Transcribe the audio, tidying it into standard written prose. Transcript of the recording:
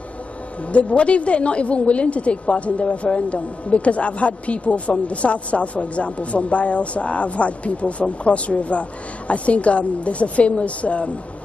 What if they're not even willing to take part in the referendum? Because I've had people from the South-South, for example, from Bayelsa. I've had people from Cross River. I think there's a famous